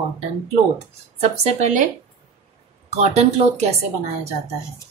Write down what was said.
Cotton cloth. सबसे पहले cotton cloth कैसे बनाया जाता है?